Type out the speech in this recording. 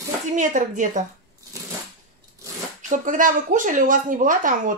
Сантиметр где-то. Чтобы когда вы кушали, у вас не была там вот.